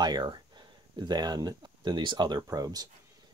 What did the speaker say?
Higher than these other probes.